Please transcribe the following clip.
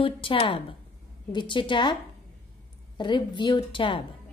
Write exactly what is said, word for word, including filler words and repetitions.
Tab. Which tab? Review tab.